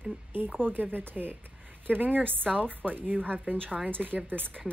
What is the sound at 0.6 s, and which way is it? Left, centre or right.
Speech, right.